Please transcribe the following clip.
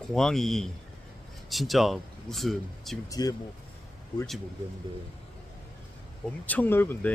공항이 진짜 무슨 지금 뒤에 뭐 보일지 모르겠는데 엄청 넓은데.